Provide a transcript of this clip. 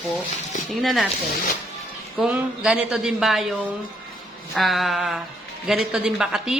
Po, tingnan natin kung ganito din ba yung ganito din ba katibay.